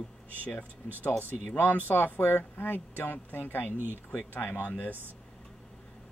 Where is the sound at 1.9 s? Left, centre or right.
Left.